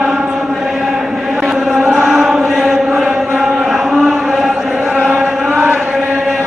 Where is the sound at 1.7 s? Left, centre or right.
Centre.